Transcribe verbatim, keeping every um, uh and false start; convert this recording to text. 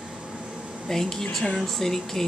Thank you, Charm City King.